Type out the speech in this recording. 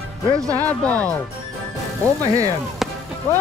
Where's the hard ball? Overhand.